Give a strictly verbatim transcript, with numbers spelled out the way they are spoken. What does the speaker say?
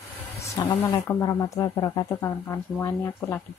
Assalamualaikum warahmatullahi wabarakatuh, kawan-kawan semua. Ini aku lagi.